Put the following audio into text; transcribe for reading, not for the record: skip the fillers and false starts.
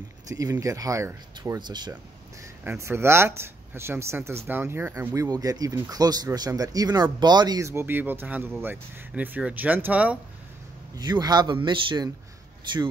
To even get higher towards Hashem. And for that, Hashem sent us down here, and we will get even closer to Hashem, that even our bodies will be able to handle the light. And if you're a Gentile, you have a mission to